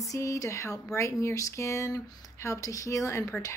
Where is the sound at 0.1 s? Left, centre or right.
Left.